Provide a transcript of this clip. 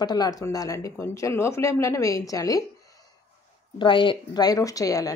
చిటపటలాడుతుండాలండి. కొంచెం లో ఫ్లేమ్లోనే వేయించాలి, డ్రై రోస్ట్ చేయాలండి.